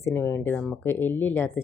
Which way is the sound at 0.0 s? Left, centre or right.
Centre.